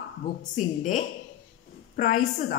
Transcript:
ബുക്സിന്റെ price.